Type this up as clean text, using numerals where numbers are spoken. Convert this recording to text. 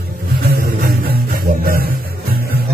Walahi.